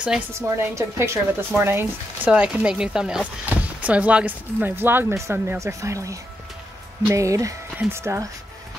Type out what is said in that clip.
Nice this morning. Took a picture of it this morning so I could make new thumbnails. So my Vlogmas thumbnails are finally made and stuff.